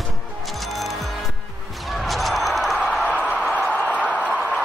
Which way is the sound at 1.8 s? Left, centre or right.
Centre.